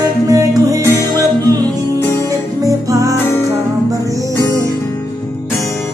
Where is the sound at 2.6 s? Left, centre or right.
Right.